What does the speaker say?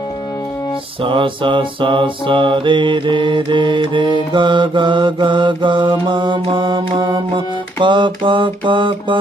सा सा सा सा रे रे रे रे ग ग ग ग म म म म प प प प।